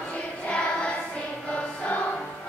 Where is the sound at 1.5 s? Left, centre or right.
Left.